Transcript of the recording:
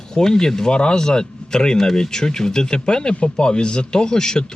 Хонді два рази, три навіть, чуть в ДТП не попав із-за того, що